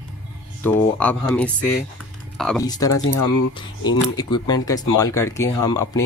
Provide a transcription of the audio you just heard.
तो अब हम इससे, अब इस तरह से हम इन इक्विपमेंट का इस्तेमाल करके हम अपने।